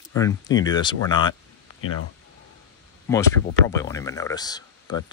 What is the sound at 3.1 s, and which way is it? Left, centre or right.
Speech, centre.